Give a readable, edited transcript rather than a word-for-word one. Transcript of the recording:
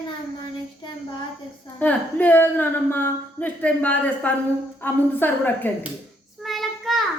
అమ్మా, next time బాగా తెస్తాను. లేదు నానమ్మ, నెక్స్ట్ టైం బాగా తెస్తాను. ఆ ముందుసారి కూడా అట్లే. స్మైల్ అక్క.